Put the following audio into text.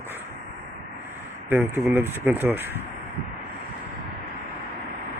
Demek ki bunda bir sıkıntı var.